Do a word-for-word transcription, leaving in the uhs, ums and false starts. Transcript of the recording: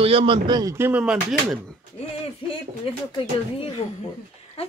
Ya mantengo. ¿Y quién me mantiene? Sí, sí, pues eso que yo digo, pues.